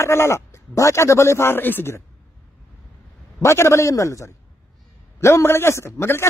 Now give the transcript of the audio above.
Har'a laala, Baacaa Dabalee fa'aa har'a eessa jiran? Baacaa Dabalee yennu ያለው ዛሬ ለምን መግለጫ አይሰጥም? መግለጫ።